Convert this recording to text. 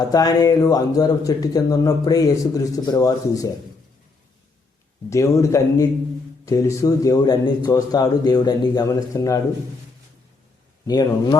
నతానియేలు అంజూరపు చెట్టు కింద ఉన్నప్పుడే యేసుక్రీస్తు ప్రభువారు చూశారు. దేవుడికి అన్నీ తెలుసు, దేవుడు అన్నీ చూస్తాడు, దేవుడు అన్నీ గమనిస్తున్నాడు. నేనున్నాను.